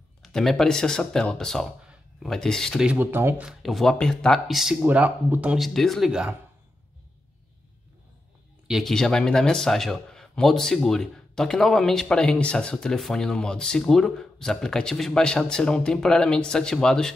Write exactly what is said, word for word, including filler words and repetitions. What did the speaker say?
Até me aparecer essa tela, pessoal. Vai ter esses três botões. Eu vou apertar e segurar o botão de desligar. E aqui já vai me dar mensagem, ó. Modo seguro. Toque novamente para reiniciar seu telefone no modo seguro. Os aplicativos baixados serão temporariamente desativados.